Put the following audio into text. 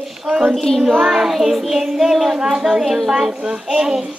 Continúa ejerciendo el legado de paz.